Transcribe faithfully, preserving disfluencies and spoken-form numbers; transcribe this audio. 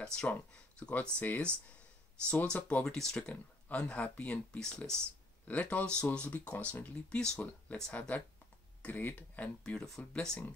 That's wrong. So God says, souls are poverty stricken, unhappy and peaceless. Let all souls be constantly peaceful. Let's have that great and beautiful blessing.